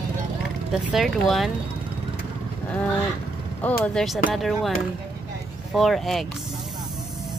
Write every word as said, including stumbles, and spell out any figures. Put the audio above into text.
The third one. Uh, oh, there's another one. Four eggs.